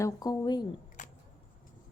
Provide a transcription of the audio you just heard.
แล้วก็วิ่ง